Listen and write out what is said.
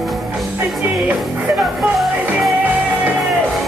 Petit, c'est ma poésie.